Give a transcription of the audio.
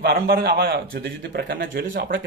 વારંવાર આવા જુદી જુદી પ્રકારના જોઈ લઈશું આપણે.